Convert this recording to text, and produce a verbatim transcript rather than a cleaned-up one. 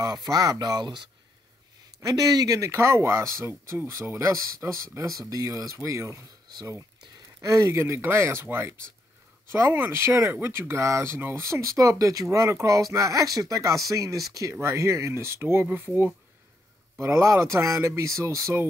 Uh, five dollars. And then you get the car wash soap too. So that's that's that's a deal as well. So, and you get the glass wipes. So I want to share that with you guys. You know, some stuff that you run across. Now, I actually think I've seen this kit right here in the store before, but a lot of time they be so sold.